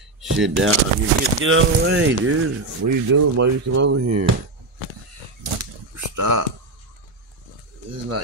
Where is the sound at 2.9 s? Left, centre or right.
Right.